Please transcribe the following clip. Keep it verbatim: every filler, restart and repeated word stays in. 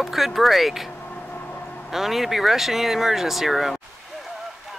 Could break. I don't need to be rushing you to the emergency room.